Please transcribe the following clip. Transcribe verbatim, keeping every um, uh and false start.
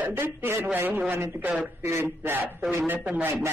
This January, he wanted to go experience that, so we miss him right now.